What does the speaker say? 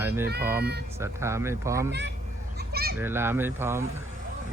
ไม่พร้อมศรัทธาไม่พร้อม เวลาไม่พร้อม